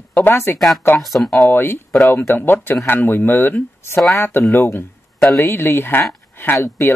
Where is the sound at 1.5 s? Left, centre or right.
Left.